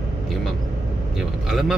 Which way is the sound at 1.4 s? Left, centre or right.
Centre.